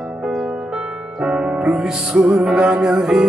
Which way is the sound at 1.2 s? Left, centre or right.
Right.